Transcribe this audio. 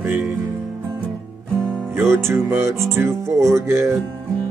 Me. You're too much to forget.